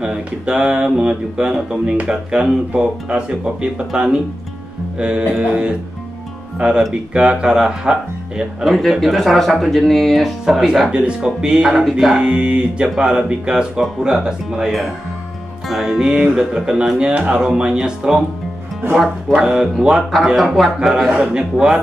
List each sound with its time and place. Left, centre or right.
0.0 s speech: right
8.6 s speech: centre
10.4 s speech: centre
10.9 s speech: centre
12.2 s speech: centre
15.7 s speech: centre
17.0 s speech: right
17.4 s speech: centre
19.2 s speech: centre
20.5 s speech: centre